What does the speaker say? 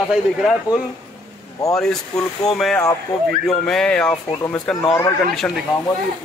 सही दिख रहा है पुल, और इस पुल को मैं आपको वीडियो में या फोटो में इसका नॉर्मल कंडीशन दिखाऊंगा कि।